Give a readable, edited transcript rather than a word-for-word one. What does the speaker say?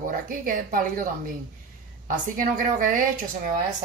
Por aquí quede el palito también. Así que no creo que de hecho se me vaya a salir.